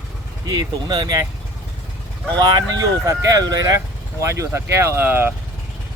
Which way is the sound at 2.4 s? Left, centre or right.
Right.